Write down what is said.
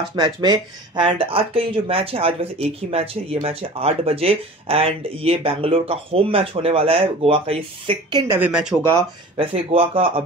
Match में। And आज का ये जो मैच है, आज वैसे एक ही मैच है, ये मैच है 8 बजे एंड ये बैंगलोर का होम मैच होने वाला है। गोवा का ये second away match होगा। वैसे गोवा का।